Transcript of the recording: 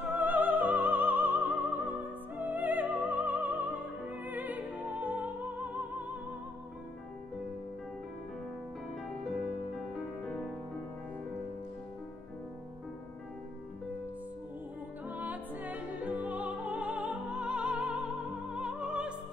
Su.